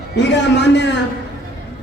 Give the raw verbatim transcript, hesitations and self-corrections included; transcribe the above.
ಈಗ ಮಾನ್ಯ.